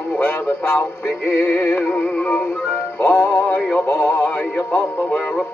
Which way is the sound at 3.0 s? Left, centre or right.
Left.